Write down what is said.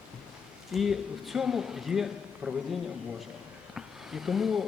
І в цьому є провидіння Боже. І тому